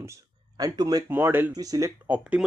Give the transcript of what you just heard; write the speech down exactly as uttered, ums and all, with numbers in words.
And to make model, we select optimal.